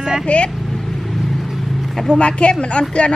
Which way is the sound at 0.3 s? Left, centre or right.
Left.